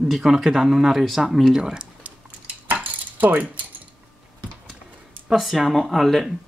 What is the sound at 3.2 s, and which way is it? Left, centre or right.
Speech, right.